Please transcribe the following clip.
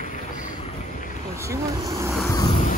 Спасибо.